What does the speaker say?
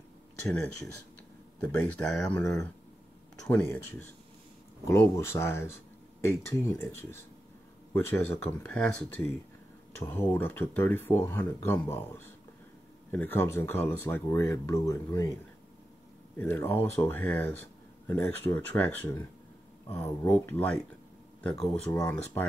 10 inches. The base diameter, 20 inches. Global size, 18 inches, which has a capacity to hold up to 3,400 gumballs. And it comes in colors like red, blue, and green. And it also has an extra attraction, roped light that goes around the spiral.